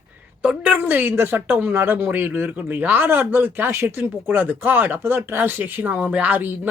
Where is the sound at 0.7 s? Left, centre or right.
Right.